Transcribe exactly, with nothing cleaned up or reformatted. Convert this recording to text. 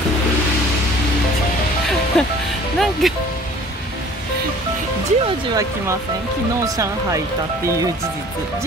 なんかじわじわきません？昨日上海いたっていう事実。